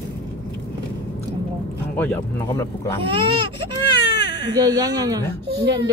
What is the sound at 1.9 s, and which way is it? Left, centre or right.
Speech, centre.